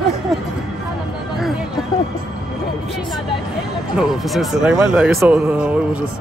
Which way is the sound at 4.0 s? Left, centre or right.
Centre.